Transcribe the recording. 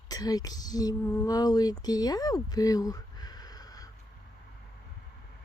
Taki mały diabeł.